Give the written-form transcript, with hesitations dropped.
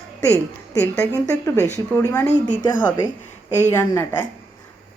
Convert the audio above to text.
তেলটা কিন্তু একটু বেশি পরিমাণেই দিতে হবে এই রান্নাটায়।